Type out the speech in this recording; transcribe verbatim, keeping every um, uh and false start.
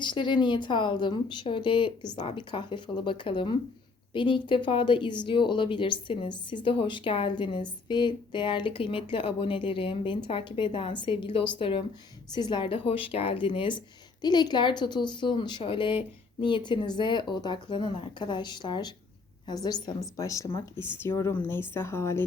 Yengeçlere niyet aldım. Şöyle güzel bir kahve falı bakalım. Beni ilk defa da izliyor olabilirsiniz. Siz de hoş geldiniz. Ve değerli kıymetli abonelerim, beni takip eden sevgili dostlarım, sizler de hoş geldiniz. Dilekler tutulsun. Şöyle niyetinize odaklanın arkadaşlar. Hazırsanız başlamak istiyorum. Neyse hali.